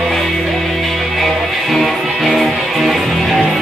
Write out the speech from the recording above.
(no speech)